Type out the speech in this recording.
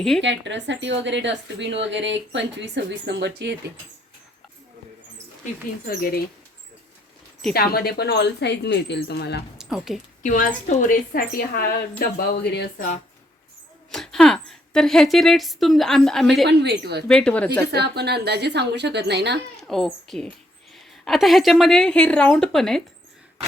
ही? कॅटरसाठी वगैरे डस्टबिन वगैरे एक 25-26 नंबरची येते. टिफिन्स वगैरे. त्यामध्ये पण ऑल साईज मिळतील तुम्हाला. किंवा स्टोरेजसाठी हा डब्बा वगैरे असा. हां, तर ह्याचे रेट्स म्हणजे पण वेटवर. हे कसं वेटवरच जाते. आपण अंदाजे सांगू शकत नाही ना. ओके. आता ह्याच्यामध्ये हे राऊंड पण आहेत.